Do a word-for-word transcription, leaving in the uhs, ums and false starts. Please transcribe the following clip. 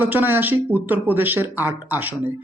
আলোচনায় আসি উত্তরপ্রদেশের আট আসনে।